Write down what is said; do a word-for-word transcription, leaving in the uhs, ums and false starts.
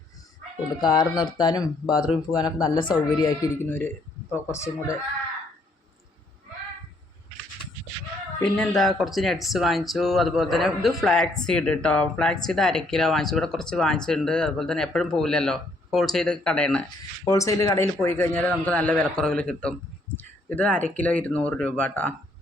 കൊണ്ട് കാർ നിർത്താനും ബാത്റൂമിൽ പോകാനൊക്കെ നല്ല സൗകര്യമാക്കിയിരിക്കുന്നവർ ഇപ്പോൾ കുറച്ചും കൂടെ. പിന്നെന്താ, കുറച്ച് നട്ട്സ് വാങ്ങിച്ചു. അതുപോലെ തന്നെ ഇത് ഫ്ലാക്സ് സീഡ് കേട്ടോ. ഫ്ലാക്സ് സീഡ് അര കിലോ വാങ്ങിച്ചു. ഇവിടെ കുറച്ച് വാങ്ങിച്ചിട്ടുണ്ട്. അതുപോലെ തന്നെ എപ്പോഴും പോവില്ലല്ലോ, ഹോൾസെയിൽ കടയാണ്. ഹോൾസെയിൽ കടയിൽ പോയി കഴിഞ്ഞാൽ നമുക്ക് നല്ല വിലക്കുറവിൽ കിട്ടും. ഇത് അര കിലോ ഇരുന്നൂറ് രൂപ കേട്ടോ.